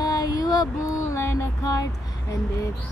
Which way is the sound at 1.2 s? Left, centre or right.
Left.